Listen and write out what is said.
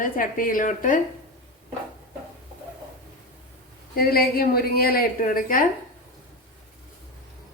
ചട്ടിയിലോട്ട്. ഇതിലേക്ക് മുരിങ്ങയില ഇട്ട് കൊടുക്കാം.